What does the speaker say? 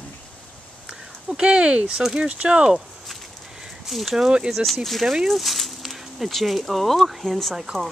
Okay, so here's Joe. And Joe is a CPW, a JO, hence I call